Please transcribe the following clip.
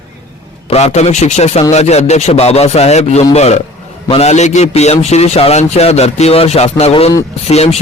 प्राथमिक शिक्षक संघाचे अध्यक्ष बाबासाहेब जुंबड म्हणाले की पीएम श्री शाळांच्या धर्तीवर शासनाकडून सीएम.